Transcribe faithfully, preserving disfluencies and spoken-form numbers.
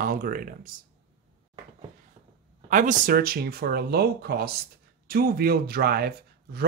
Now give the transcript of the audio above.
Algorithms. I was searching for a low-cost, two-wheel drive.